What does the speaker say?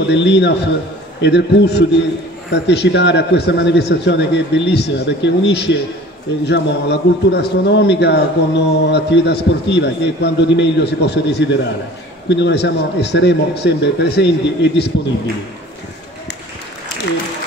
Dell'INAF e del CUS di partecipare a questa manifestazione che è bellissima perché unisce diciamo, la cultura astronomica con l'attività sportiva, che è quanto di meglio si possa desiderare. Quindi noi siamo e saremo sempre presenti e disponibili.